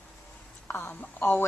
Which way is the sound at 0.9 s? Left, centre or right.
Left.